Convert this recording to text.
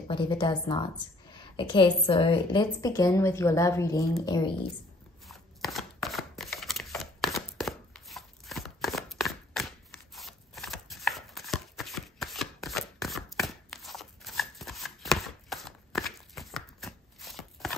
Whatever does not. Okay, so let's begin with your love reading, Aries.